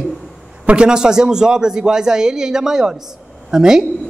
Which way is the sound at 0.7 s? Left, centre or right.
Centre.